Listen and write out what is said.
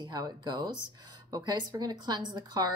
See how it goes. Okay, so we're going to cleanse the card.